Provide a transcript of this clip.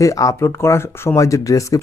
সেই আপলোড করার সময় যে ডেসক্রিপশন